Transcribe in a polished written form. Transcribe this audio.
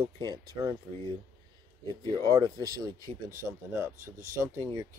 Can't turn for you if you're artificially keeping something up. So there's something you're